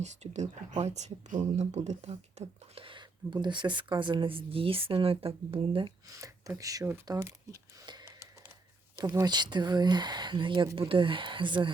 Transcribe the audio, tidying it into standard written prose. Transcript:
Деокупація повна буде так і так буде. Буде все сказане, здійснено, і так буде. Так що так, побачите ви, ну, як буде.